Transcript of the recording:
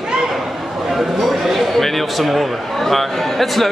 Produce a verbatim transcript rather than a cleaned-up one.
Ik weet niet of ze hem horen, maar het is leuk.